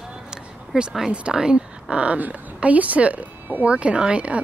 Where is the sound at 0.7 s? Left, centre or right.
Centre.